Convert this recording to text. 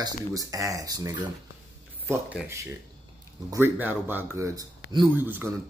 Cassidy was ass, nigga. Fuck that shit. Great battle by Goodz. Knew he was gonna